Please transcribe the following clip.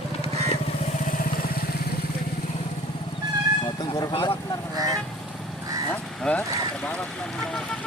మొత్తం గుర్రపిల్ల.